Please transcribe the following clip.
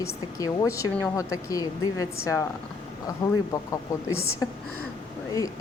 Такі очі в нього такі дивляться глибоко кудись. І